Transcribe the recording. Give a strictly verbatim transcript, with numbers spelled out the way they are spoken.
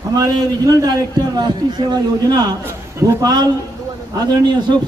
हमारे regional director राष्ट्रीय सेवा योजना भोपाल आदरणीय अशोक।